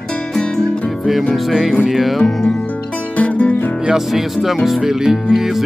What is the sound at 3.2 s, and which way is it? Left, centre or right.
Music, left.